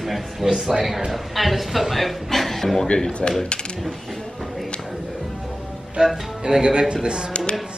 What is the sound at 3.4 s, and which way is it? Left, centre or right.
Coin, left.